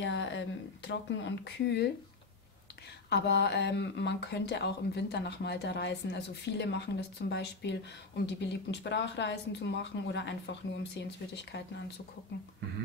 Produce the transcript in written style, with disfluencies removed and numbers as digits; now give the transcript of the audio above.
Trocken und kühl. Aber man könnte auch im Winter nach Malta reisen. Also viele machen das zum Beispiel, um die beliebten Sprachreisen zu machen oder einfach nur um Sehenswürdigkeiten anzugucken.